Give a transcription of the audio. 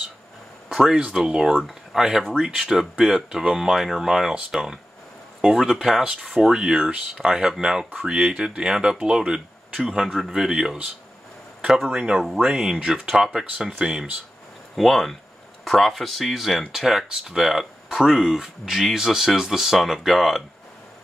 Praise the Lord, I have reached a bit of a minor milestone. Over the past 4 years, I have now created and uploaded 200 videos, covering a range of topics and themes. 1. Prophecies and text that prove Jesus is the Son of God.